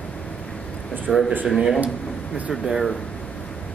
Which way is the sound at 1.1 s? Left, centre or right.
Centre.